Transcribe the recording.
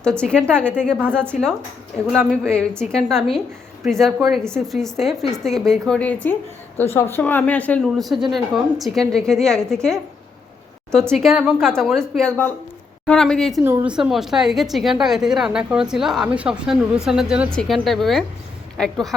তো চিকেনটা আগে থেকে ভাজা ছিল, এগুলো আমি চিকেনটা আমি প্রিজার্ভ করে রেখেছি ফ্রিজ থেকে বের করে নিয়েছি। তো সবসময় আমি আসলে নুডলসের জন্য এরকম চিকেন রেখে দিই আগে থেকে। তো চিকেন এবং কাঁচামরিচ, পেঁয়াজ ভালো। এখন আমি দিয়েছি নুডলসের মশলা। এদিকে চিকেনটা আগে থেকে রান্না করা ছিল। আমি সবসময় নুডলস রান্নার জন্য চিকেনটা এভাবে একটু।